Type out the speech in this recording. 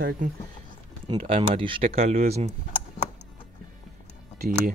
Halten und einmal die Stecker lösen, die